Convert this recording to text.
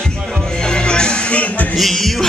You